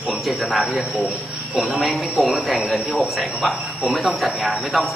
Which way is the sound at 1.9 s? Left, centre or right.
Centre.